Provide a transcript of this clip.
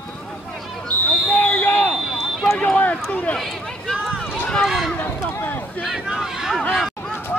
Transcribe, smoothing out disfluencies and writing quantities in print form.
Mario! Run your ass through there! I don't want to hear that soft ass shit.